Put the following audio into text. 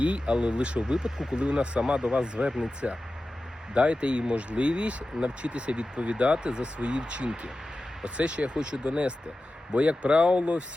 Але лише у випадку, коли вона сама до вас звернеться. Дайте їй можливість навчитися відповідати за свої вчинки. Оце що я хочу донести. Бо, як правило, всі.